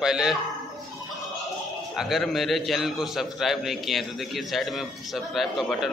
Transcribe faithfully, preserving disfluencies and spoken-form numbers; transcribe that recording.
पहले अगर मेरे चैनल को सब्सक्राइब नहीं किए हैं तो देखिए साइड में सब्सक्राइब का बटन।